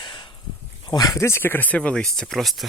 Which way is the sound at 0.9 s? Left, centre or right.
Left.